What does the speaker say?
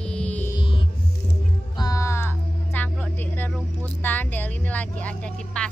Kok cangkruk di rerumputan. Del ini lagi ada di.